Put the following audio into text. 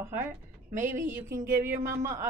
Heart. Maybe you can give your mama a